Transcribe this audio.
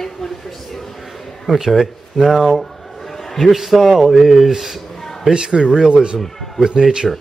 Want to pursue. Okay. Now, your style is basically realism with nature.